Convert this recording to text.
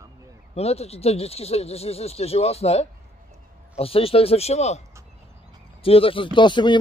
No ne, teď vždycky se stěžoval, ne? A sedíš tady se všema. Ty jo, tak to asi oni.